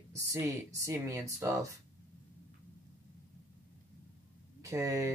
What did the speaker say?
See me and stuff. Okay.